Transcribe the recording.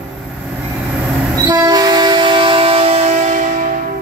(no speech)